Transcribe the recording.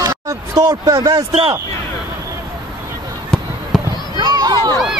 Stolpen, vänstra!